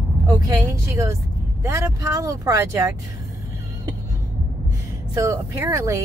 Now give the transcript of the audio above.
Okay, she goes, that Apollo project. So apparently